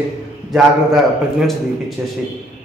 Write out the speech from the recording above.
జాగ్రత్త ప్రెగ్నెన్సీ తీపిచ్చేసి.